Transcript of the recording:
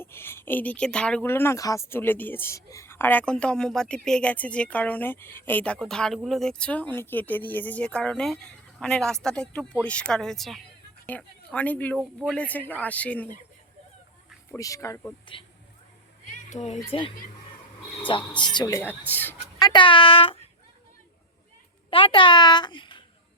এইদিকে ধারগুলো না ঘাস তুলে দিয়েছে। আর এখন তো অম্বুবাচী পেয়ে গেছে, যে কারণে এই দেখো ধারগুলো দেখছো উনি কেটে দিয়েছে, যে কারণে মানে রাস্তাটা একটু পরিষ্কার হয়েছে। অনেক লোক বলেছে আসেনি পরিষ্কার করতে। তো এই যে যাচ্ছি, চলে যাচ্ছি। Tata tata.